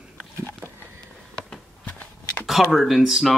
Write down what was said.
Covered in snow.